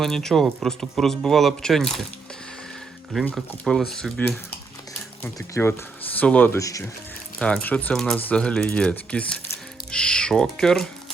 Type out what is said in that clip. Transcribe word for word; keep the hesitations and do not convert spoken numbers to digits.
Нічого, просто порозбивала печеньки. Каролінка купила собі отакі от солодощі. Так, що це в нас взагалі є? Якийсь шокер.